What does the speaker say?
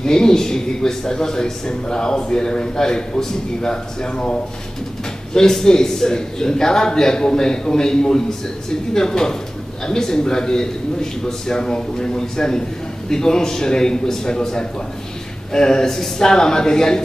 Nemici di questa cosa che sembra ovvia, elementare e positiva siamo noi stessi, in Calabria come in Molise. Sentite un po', a me sembra che noi ci possiamo, come molisani, riconoscere in questa cosa qua. Si stava materializzando.